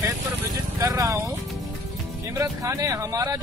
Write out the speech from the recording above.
खेत पर विजिट कर रहा हूँ। इमरत खान ने हमारा।